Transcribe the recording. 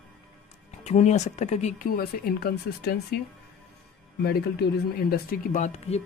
क्यों नहीं आ सकता? क्योंकि क्यों वैसे inconsistency medical tourism industry की बात ये।